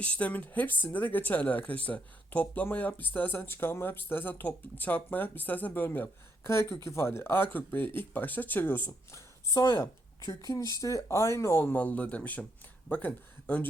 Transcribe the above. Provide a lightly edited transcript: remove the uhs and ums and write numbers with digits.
İşlemin hepsinde de geçerli arkadaşlar. Toplama yap, istersen çıkarma yap, istersen çarpma yap, istersen bölme yap. Karekök ifadeyi A kök B'yi ilk başta çeviriyorsun. Sonra kökün içleri aynı olmalı demişim. Bakın önce.